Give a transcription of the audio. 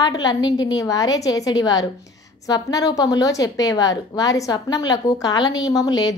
ఏర్పాటులన్నింటినీ వారే చేసెడివారు. స్వప్నరూపములో చెప్పేవారు. వారి స్వప్నములకు కాలనియమము లేదు.